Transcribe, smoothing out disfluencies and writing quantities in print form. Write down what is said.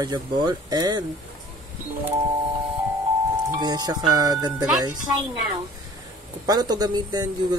Rechargeable and ganyan siya kaganda, guys. Kung paano to gamitin, you will